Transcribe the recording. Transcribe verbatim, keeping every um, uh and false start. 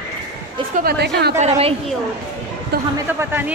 इसको पता है कहाँ पर है भाई, तो हमें तो पता नहीं।